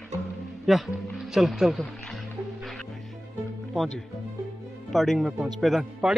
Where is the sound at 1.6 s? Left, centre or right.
Centre.